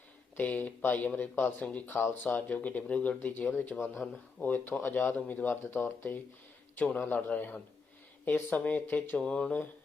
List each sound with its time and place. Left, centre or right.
0.3 s speech: centre